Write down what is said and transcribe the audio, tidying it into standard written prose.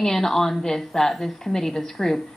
In on this committee, this group.